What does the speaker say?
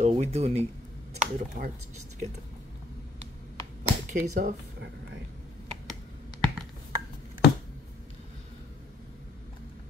So we do need, it's a little hard just to get the case off. All right.